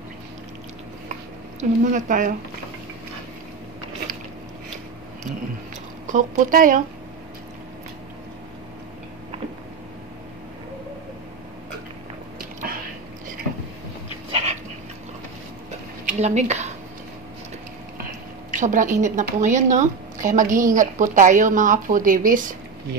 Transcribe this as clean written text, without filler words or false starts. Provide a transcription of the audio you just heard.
Ano muna tayo? Coke po tayo. Sarap. Lamig. Sobrang init na po ngayon, no? Kaya mag-iingat po tayo, mga foodies.